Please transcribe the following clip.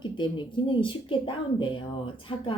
때문에 기능이 쉽게 다운돼요. 차가.